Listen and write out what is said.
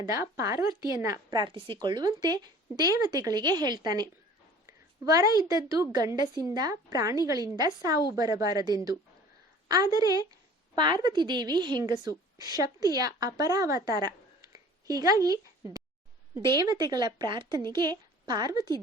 ಪಾರ್ವತಿಯನ್ನ ಪ್ರಾರ್ಥಿಸಿಕೊಳ್ಳುವಂತೆ ದೇವತೆಗಳಿಗೆ ಹೇಳ್ತಾನೆ. ವರ ಇದ್ದದ್ದು ಗಂಡಸಿಂದ ಪ್ರಾಣಿಗಳಿಂದ ಸಾವು ಬರಬಾರದೆಂದು. ಆದರೆ ಪಾರ್ವತಿದೇವಿ ಹೆಂಗಸು, ಶಕ್ತಿಯ ಅಪರಾವತಾರ. ಹೀಗಾಗಿ ದೇವತೆಗಳ ಪ್ರಾರ್ಥನೆಗೆ ಪಾರ್ವತಿ.